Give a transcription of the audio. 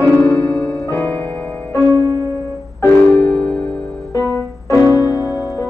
(no speech)